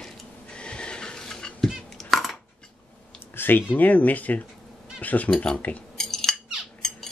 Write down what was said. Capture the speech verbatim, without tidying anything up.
Соединяю вместе со сметанкой.